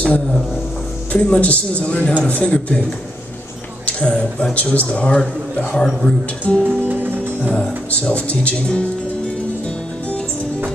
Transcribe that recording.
Pretty much as soon as I learned how to fingerpick, I chose the hard route, self-teaching.